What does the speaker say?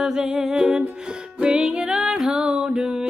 Bring it on home to